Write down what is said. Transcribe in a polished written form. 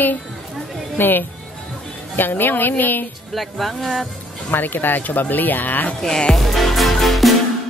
Nih, yang ini, yang ini. Pitch black banget. Mari kita coba beli ya. Oke.